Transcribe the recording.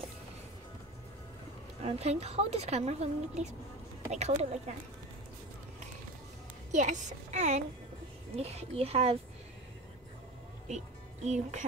Can you hold this camera for me, please? Like, hold it like that. Yes, and you can.